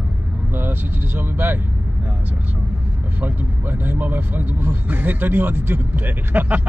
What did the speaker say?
Dan zit je er zo weer bij. Ja, dat is echt zo. Bij Frank de, helemaal bij Frank de Boer. Je weet toch niet wat hij doet? Nee.